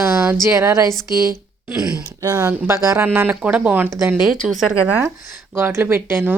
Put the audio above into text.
జీరా రైస్కి, బగారా అన్నానికి కూడా బాగుంటుందండి. చూసారు కదా, ఘాట్లు పెట్టాను.